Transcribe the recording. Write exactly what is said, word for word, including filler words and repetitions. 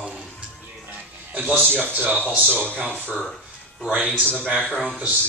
And plus you have to also account for writing to the background, because